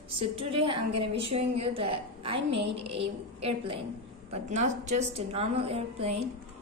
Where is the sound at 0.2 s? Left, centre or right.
Centre.